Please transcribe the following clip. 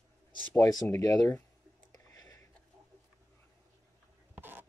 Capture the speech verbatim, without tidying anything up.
Splice them together.